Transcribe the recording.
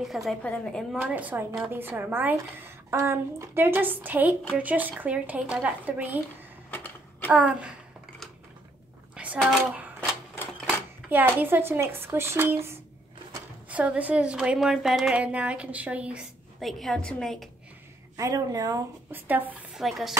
Because I put an M on it, so I know these are mine. They're just tape. They're just clear tape. I got three. So yeah, these are to make squishies. So this is way more better, and now I can show you like how to make, I don't know, stuff like a